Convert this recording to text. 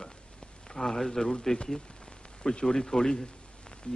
हाँ हाँ जरूर देखिए, कोई चोरी थोड़ी है।